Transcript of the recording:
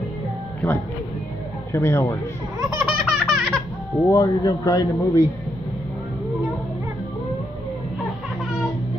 Come on. Show me how it works. Oh, you're going to cry in the movie.